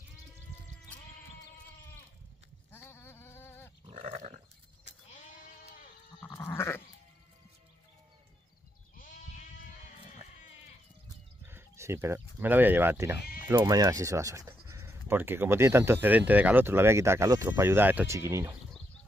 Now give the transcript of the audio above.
Sí, pero me la voy a llevar, Tina. Luego mañana sí se la suelto. Porque como tiene tanto excedente de calostro, la voy a quitar calostro para ayudar a estos chiquininos.